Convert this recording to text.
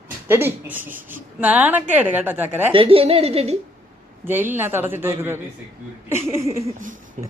Teddy. നാണക്കേട് കേട്ടോ ചക്കരെ. ടെഡി എന്നാടി ടെഡി? ജയിലിനകത്ത് അടച്ചിട്ടേക്കുന്നത്. സെക്യൂരിറ്റി.